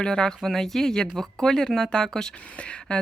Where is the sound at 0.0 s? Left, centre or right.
Centre.